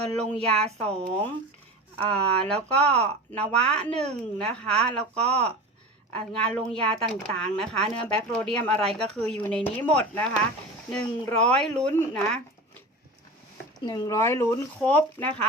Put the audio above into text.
ลงยา2แล้วก็นวะ1นะคะ แล้วก็ งานลงยาต่างๆนะคะ เนื้อแบล็กโรเดียมอะไรก็คืออยู่ในนี้หมดนะคะ100ลุ้นนะ100ลุ้นครบนะคะ